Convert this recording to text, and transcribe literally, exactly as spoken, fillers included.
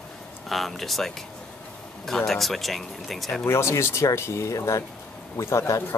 Um, just like context Yeah. switching and things happening. And we also used T R T, and that we thought that